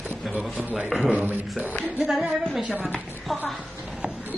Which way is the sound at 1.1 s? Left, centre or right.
Right.